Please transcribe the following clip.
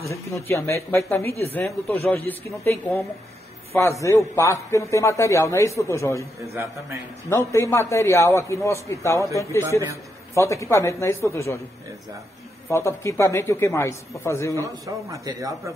Dizendo que não tinha médico, o médico está me dizendo, o doutor Jorge disse que não tem como fazer o parto porque não tem material, não é isso, doutor Jorge? Exatamente. Não tem material aqui no hospital Antônio Teixeira. Falta equipamento, não é isso, doutor Jorge? Exato. Falta equipamento e o que mais? Para fazer o... Só o material para